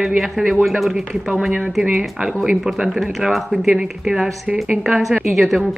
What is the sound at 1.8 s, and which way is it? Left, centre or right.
Speech, right.